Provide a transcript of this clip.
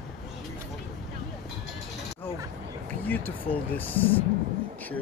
How beautiful this church.